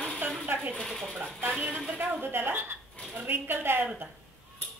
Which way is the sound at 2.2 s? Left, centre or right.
Right.